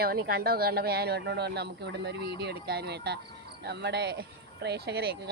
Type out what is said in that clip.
നീ കണ്ടോ കണ്ടപ്പോൾ ഞാൻ ഏട്ടനോട് പറഞ്ഞു നമുക്ക് ഇവിടുന്ന് ഒരു വീഡിയോ എടുക്കാനും ഏട്ടാ, നമ്മുടെ പ്രേക്ഷകരെയൊക്കെ.